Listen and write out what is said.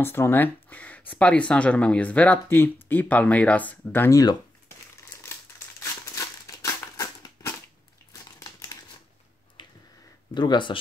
Stronę. Z Paris Saint-Germain jest Verratti i Palmeiras Danilo. Druga.